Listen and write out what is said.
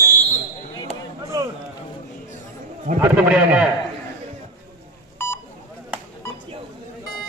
அடுத்தபடியாக.